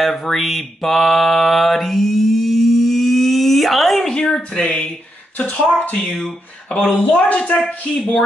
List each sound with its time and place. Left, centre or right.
0.0 s speech: centre
0.5 s mantra: centre
4.0 s a sound: centre
4.6 s speech: left
6.1 s speech: left